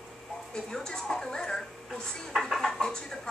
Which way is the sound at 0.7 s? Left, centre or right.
Centre.